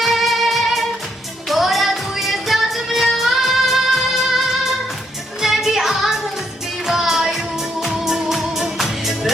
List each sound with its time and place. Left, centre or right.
0.0 s music: centre
5.4 s music: centre